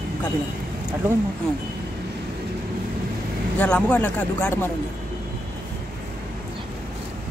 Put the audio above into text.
કાપી નાખ. આટલું? હા, જરા લાંબુ કાઢ, કાઢું ગાઢ મારો.